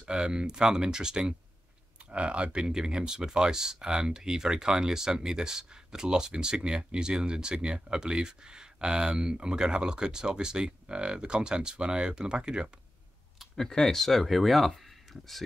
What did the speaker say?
Found them interesting. I've been giving him some advice, and he very kindly has sent me this little lot of insignia, New Zealand insignia, I believe. And we're going to have a look at, obviously, the contents when I open the package up. Okay, so here we are. Let's see.